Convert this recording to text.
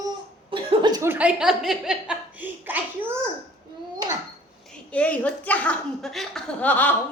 জোড়াইয়া নেবে না। কাশু, এই হচ্ছে।